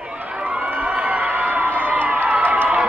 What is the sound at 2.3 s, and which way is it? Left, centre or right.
Run, right.